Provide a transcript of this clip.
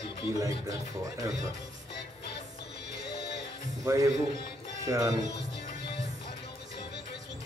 Be like that forever. Voyez-vous, cher ami.